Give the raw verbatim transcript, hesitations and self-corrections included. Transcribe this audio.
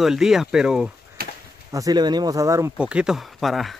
El día, pero así le venimos a dar un poquito para